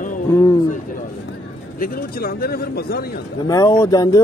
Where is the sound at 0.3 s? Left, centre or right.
Centre.